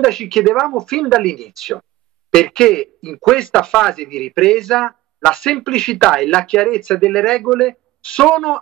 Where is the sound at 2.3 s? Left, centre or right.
Left.